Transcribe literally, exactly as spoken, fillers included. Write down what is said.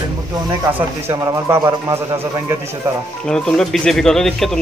এর মধ্যে অনেক আসার দিছে আমার আমার বাবার মাজা টাজা ভেঙ্গে দিছে তারা। মানে তোমরা বিজেপি করো দেখে।